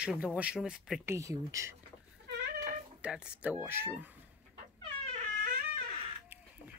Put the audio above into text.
The washroom is pretty huge. That's the washroom.